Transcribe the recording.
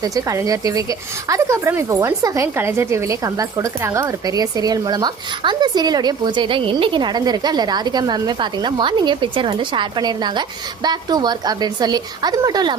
கலைஞர் டிவிக்கு. அதுக்கப்புறம் இப்போ ஒன்ஸ் அகைன் கலைஞர் டிவிலே கம்பேக் கொடுக்குறாங்க ஒரு பெரிய சீரியல் மூலமா. அந்த சீரியலுடைய பூஜை தான் இன்னைக்கு நடந்திருக்கு. அதில் ராதிகா மேமே பார்த்தீங்கன்னா மார்னிங்கே பிக்சர் வந்து ஷேர் பண்ணியிருந்தாங்க, back to work அப்படின்னு சொல்லி. அது மட்டும் இல்லாமல்.